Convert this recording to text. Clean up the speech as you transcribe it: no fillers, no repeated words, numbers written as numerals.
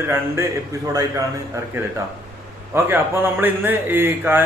രണ്ട് എപ്പിസോഡായിട്ടാണ് ഇറക്കിയത് കേട്ടോ. ഓക്കെ, അപ്പൊ നമ്മൾ ഇന്ന് ഈ